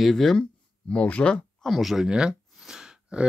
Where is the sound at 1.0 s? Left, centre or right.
Left.